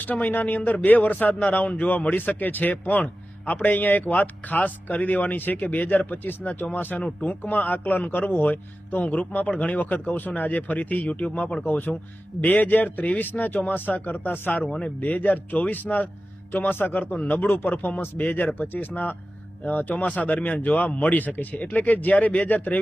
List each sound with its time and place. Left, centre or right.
0.0 s a man's voice: left
7.2 s a man's voice: left
11.6 s a man's voice: left
17.2 s a man's voice: left
17.4 s a man's voice: left
17.7 s a man's voice: left